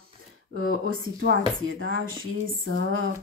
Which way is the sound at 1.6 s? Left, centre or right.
Right.